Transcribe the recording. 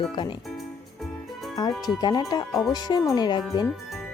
দোকানে। আর ঠিকানাটা অবশ্যই মনে রাখবেন।